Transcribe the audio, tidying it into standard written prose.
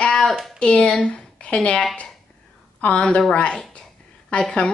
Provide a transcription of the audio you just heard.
Out, in, connect on the right. I come